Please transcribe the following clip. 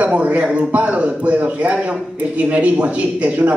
Estamos reagrupados después de 12 años, el kirchnerismo existe, es una